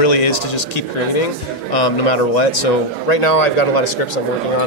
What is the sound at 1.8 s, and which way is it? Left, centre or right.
A man's voice, left.